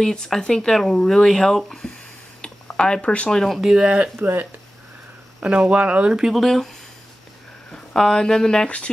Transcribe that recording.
I think that'll really help. I personally don't do that, but I know a lot of other people do. And then the next two.